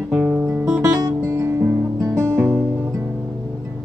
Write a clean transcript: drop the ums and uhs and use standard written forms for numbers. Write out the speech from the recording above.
(no speech)